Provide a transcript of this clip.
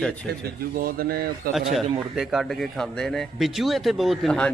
اچھا، اچھا۔ بجو بہت نیں، قبراں چ مردے کڈھ کے کھاندے نیں۔ بجو ایتھے بہت نیں؟ ہاں۔